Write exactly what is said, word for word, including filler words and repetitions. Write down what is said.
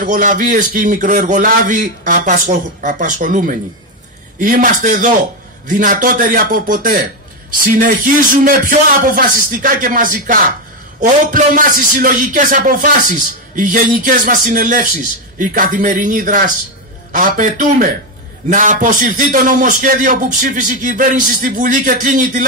Εργολαβίες και οι μικροεργολάβοι απασχο... απασχολούμενοι. Είμαστε εδώ, δυνατότεροι από ποτέ. Συνεχίζουμε πιο αποφασιστικά και μαζικά. Όπλο μας οι συλλογικές αποφάσεις, οι γενικές μας συνελεύσεις, η καθημερινή δράση. Απαιτούμε να αποσυρθεί το νομοσχέδιο που ψήφισε η κυβέρνηση στη Βουλή και κλείνει τη